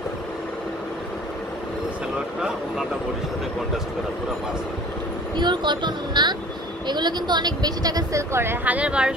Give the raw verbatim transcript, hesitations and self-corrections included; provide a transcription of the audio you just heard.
সালোয়ারটা ওড়নাটা বডির সাথে কন্ট্রাস্ট করা, পুরো পাঁচ। পিওর কটন ওড়না। এগুলো কিন্তু অনেক বেশি টাকা সেল করে, হাজার বারোশো।